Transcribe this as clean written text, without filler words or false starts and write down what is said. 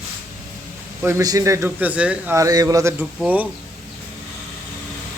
ওই মেশিনটাই ঢুকতেছে, আর এগুলাতে ঢুকবো।